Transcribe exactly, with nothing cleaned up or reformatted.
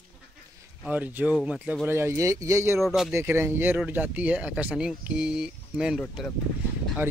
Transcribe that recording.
और जो मतलब बोला जाए ये ये ये रोड आप देख रहे हैं, ये रोड जाती है आकर्षणी की मेन रोड तरफ। और।